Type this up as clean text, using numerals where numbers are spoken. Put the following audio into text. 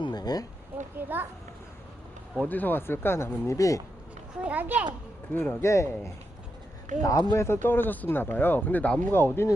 네. 여기다. 어디서 왔을까, 나뭇잎이? 그러게. 그러게. 나무에서 떨어졌었나 봐요. 근데 나무가 어디 있는